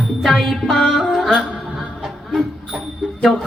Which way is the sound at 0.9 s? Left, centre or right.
Centre.